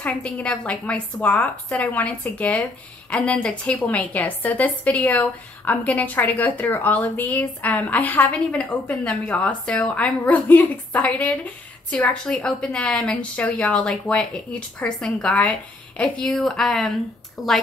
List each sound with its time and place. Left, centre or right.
0.0 s a woman's voice: centre
16.3 s speech: centre